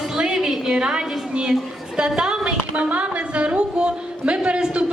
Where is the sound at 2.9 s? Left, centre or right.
Right.